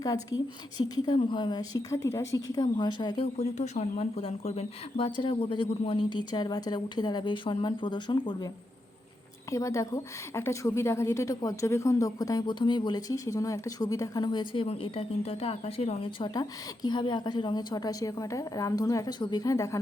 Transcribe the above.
কাজ কি? শিক্ষার্থীরা শিক্ষিকা মহাশয়কে উপযুক্ত সম্মান প্রদান করবেন। বাচ্চারা বলবে যে good morning teacher, বাচ্চারা উঠে দাঁড়াবে, সম্মান প্রদর্শন করবে। এবার দেখো একটা ছবি দেখা, যেহেতু এটা পর্যবেক্ষণ দক্ষতা আমি প্রথমেই বলেছি, সেজন্য একটা ছবি দেখানো হয়েছে এবং এটা কিন্তু একটা আকাশের রঙের ছটা, কীভাবে আকাশের রঙের ছটা সেরকম একটা রামধনুর একটা ছবি এখানে দেখানো।